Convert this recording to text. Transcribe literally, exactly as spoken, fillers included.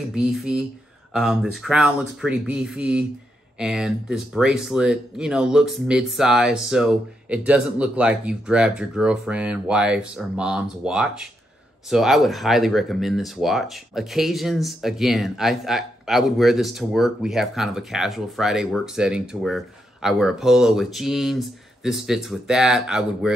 Beefy. Um, this crown looks pretty beefy, and this bracelet, you know, looks mid-size, so it doesn't look like you've grabbed your girlfriend, wife's, or mom's watch. So I would highly recommend this watch. Occasions, again, I, I, I would wear this to work. We have kind of a casual Friday work setting to where I wear a polo with jeans. This fits with that. I would wear